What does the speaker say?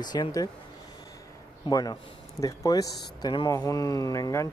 Suficiente. Bueno, después tenemos un enganche.